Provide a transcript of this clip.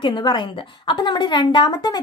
എന്ന് പറയുന്നത്. അപ്പൊ നമ്മുടെ രണ്ടാമത്തെ